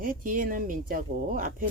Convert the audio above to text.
뒤에는 민자고 앞에.